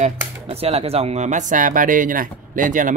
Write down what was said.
Đây, nó sẽ là cái dòng massage 3D như này. Lên cho em là.